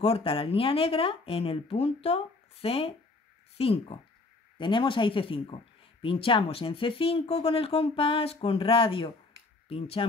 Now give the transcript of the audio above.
Corta la línea negra en el punto C5. Tenemos ahí C5. Pinchamos en C5 con el compás, con radio. Pinchamos.